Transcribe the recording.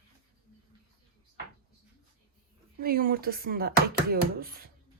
Ve yumurtasını da ekliyoruz.